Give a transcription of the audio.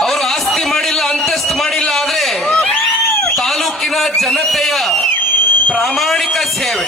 ಅವರು ಆಸ್ತಿ ಮಾಡಿಲ್ಲ, ಅಂತಸ್ತು ಮಾಡಿಲ್ಲ, ಆದ್ರೆ ತಾಲೂಕಿನ ಜನತೆಯ ಪ್ರಾಮಾಣಿಕ ಸೇವೆ.